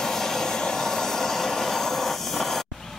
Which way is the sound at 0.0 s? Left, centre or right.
Centre.